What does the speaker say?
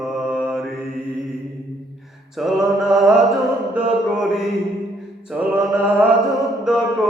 চলো না যুদ্ধ করি, চলো না যুদ্ধ।